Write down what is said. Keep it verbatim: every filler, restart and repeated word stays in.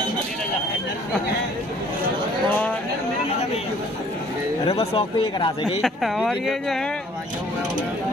और अरे बस शौक तो ये करा सके। और ये जो है।